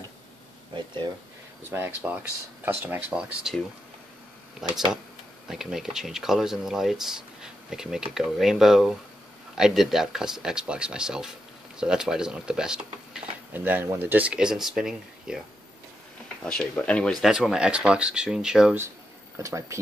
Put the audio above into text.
Right there is my Xbox, custom Xbox 2. Lights up. I can make it change colors in the lights. I can make it go rainbow. I did that custom Xbox myself, so that's why it doesn't look the best. And then when the disc isn't spinning, here, I'll show you. But anyways, that's where my Xbox screen shows. That's my